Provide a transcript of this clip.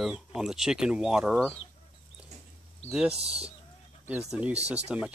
On the chicken waterer. This is the new system I